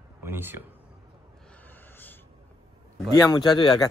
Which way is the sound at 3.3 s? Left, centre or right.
Centre.